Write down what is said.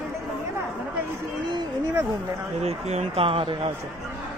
इन्हीं में घूम लेना। ये देखिए हम कहाँ आ रहे हैं आज।